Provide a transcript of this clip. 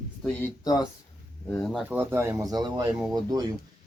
Стоїть таз, накладаємо, заливаємо водою.